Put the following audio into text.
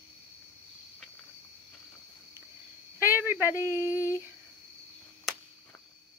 Hey everybody!